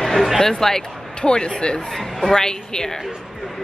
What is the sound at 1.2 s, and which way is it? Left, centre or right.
A woman's voice, left.